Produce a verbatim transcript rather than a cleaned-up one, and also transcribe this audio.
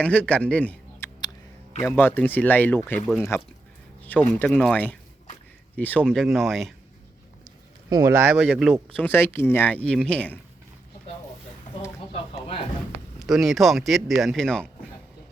งคือกันเด้นี่ เดี๋ยวบ่ตึงสิไล่ลูกให้เบิ่งครับ ชมจักหน่อย สิชมจักหน่อย หูหลายบ่อยากลุกสงสัยกินหญ้าอิ่มแห้ง เขาก็ออกจากเขาก็เขามากครับ ตัวนี้ท้องเจ็ดเดือนพี่น้อง ครับ